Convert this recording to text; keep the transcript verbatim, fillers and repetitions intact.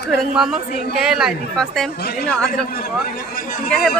Kwrwng mamang si hingke life first time tini no adrok thogo hingke.